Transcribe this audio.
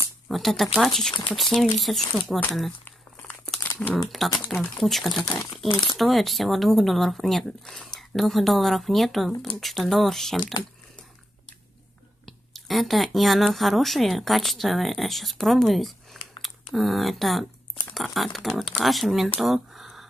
Вот эта пачечка, тут 70 штук, вот она. Так, прям кучка такая. И стоит всего 2 долларов. Нет, 2 долларов нету, что-то доллар с чем-то. Это, и оно хорошее, качество, я сейчас пробую их. Это вот кашель, ментол.